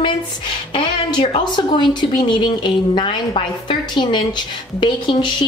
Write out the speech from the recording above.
And you're also going to be needing a 9 by 13 inch baking sheet.